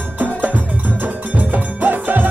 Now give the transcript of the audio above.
(no speech)